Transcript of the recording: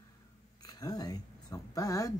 Okay, it's not bad.